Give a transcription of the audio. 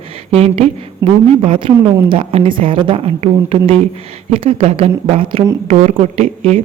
ఏంటి భూమి బాత్రూంలో ఉందా అని శారద అంటూ ఉంటుంది. ఇక గగన్ బాత్రూమ్ డోర్ కొట్టి ఏ